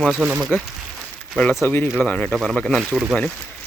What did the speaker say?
മാസവും നമുക്ക് വെള്ള സൗകര്യം ഉള്ളതാണ് കേട്ടോ, പറമ്പൊക്കെ നനച്ചു കൊടുക്കാനും.